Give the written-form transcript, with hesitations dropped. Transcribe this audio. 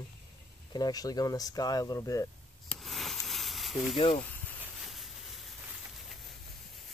Can actually go in the sky a little bit. Here we go.